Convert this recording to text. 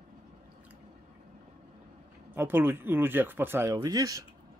O, ludzie jak wpłacają, widzisz?